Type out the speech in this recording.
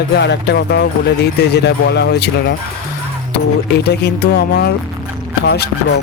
আর একটা কথাও বলে দিই, তো যেটা বলা হয়েছিল না, তো এটা কিন্তু আমার ফার্স্ট ব্লগ।